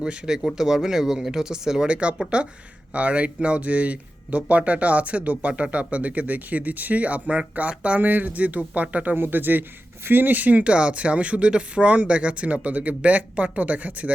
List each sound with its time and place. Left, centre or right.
0.0 s speech: right
1.9 s speech: right
8.0 s speech: right
9.1 s speech: right